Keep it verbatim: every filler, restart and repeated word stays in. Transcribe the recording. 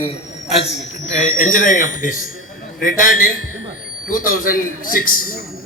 As uh, engineering apprentice, retired in two thousand six.